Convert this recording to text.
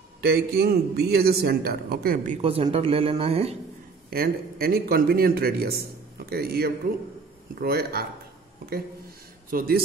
Taking B as a center, okay, B को center ले लेना है, and any convenient radius, okay, you have to draw a arc, okay. So this